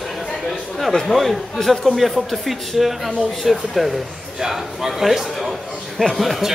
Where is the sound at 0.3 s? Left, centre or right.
Centre.